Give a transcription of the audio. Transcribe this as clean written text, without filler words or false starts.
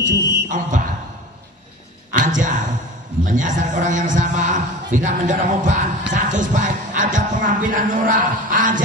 7-4. Anjar menyasar orang yang sama. Vira mendorong umpan satu spike, ada pengambilan Nora. Anjar.